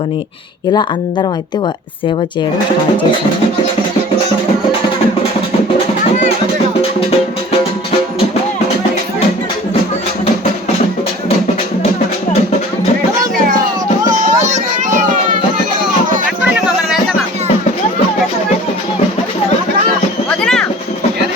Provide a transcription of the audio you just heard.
ఇలా అందరం అయితే సేవ చేయడం స్టార్ట్ చేశాము.